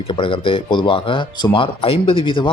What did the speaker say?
தெரிவிக்கப்படுகிறது. பொதுவாக சுமார் 50%